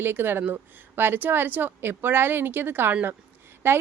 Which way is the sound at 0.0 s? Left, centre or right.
Right.